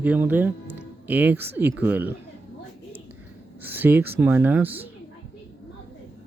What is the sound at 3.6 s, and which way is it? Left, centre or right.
Speech, centre.